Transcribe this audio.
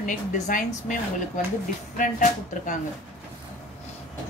Neck டிசைன்ஸுமே உங்களுக்கு வந்து டிஃப்ரெண்ட்டாக கொடுத்துருக்காங்க.